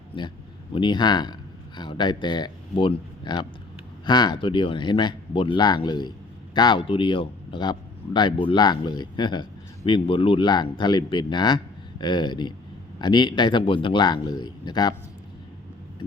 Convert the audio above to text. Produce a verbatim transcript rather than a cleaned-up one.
เนี่ยวันนี้ห้าอ้าวได้แต่บนนะครับ ห้าตัวเดียวนะเห็นไหมบนล่างเลยเก้าตัวเดียวนะครับ ได้บนล่างเลย วิ่งบนรุ่นล่างถ้าเล่นเป็นนะ เออนี่ อันนี้ได้ทั้งบนทั้งล่างเลยนะครับ